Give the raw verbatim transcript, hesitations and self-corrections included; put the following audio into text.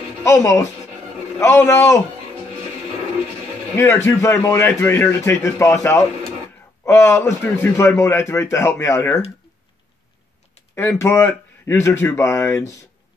Almost. Oh no! Need our two-player mode activate here to take this boss out. Uh, let's do two-player mode activate to help me out here. Input, user two binds.